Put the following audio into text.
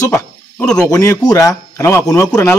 Super. Nũndũ twakũnie kura, kana wakũniwa kura na ala